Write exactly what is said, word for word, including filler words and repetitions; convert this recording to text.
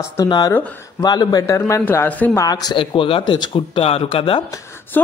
రాస్తున్నారు వాళ్ళు బెటర్మెంట్ రాసి మార్క్స్ ఎక్కువగా తెచ్చుకుంటారు కదా. సో.